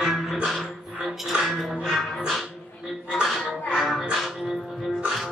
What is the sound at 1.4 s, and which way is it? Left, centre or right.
Music, centre.